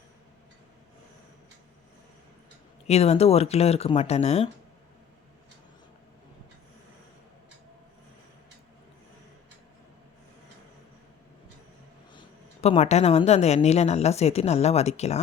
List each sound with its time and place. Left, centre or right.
2.8 s a woman's voice: left
12.6 s a woman's voice: left